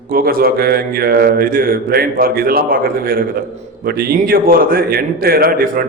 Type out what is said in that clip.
கோக்கர்ஸ் வாக்கு, இங்கே இது பிரையண்ட் பார்க், இதெல்லாம் பார்க்குறது வேறு கதை. பட் இங்கே போகிறது என்டையராக டிஃப்ரெண்ட்.